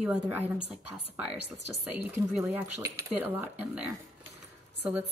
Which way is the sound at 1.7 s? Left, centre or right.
Centre.